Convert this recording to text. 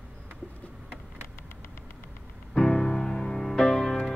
(no speech)